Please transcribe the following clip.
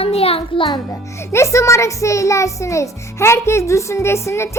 Yankılandı. Ne şımarık şeylersiniz. Herkes düşüncesini.